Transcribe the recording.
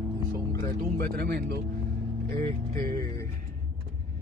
Hizo un retumbe tremendo.